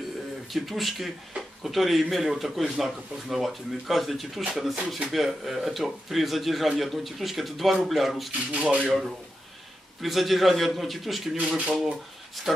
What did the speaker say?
Титушки, которые имели вот такой знак опознавательный. Каждый титушка носил себе, это при задержании одной титушки, это 2 рубля русский, двуглавый орел. При задержании одной титушки мне выпало с